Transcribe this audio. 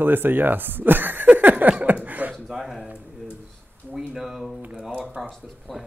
Until they say yes. I guess one of the questions I had is, we know that all across this planet,